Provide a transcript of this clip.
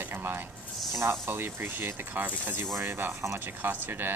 Your mind. You cannot fully appreciate the car because you worry about how much it costs your dad.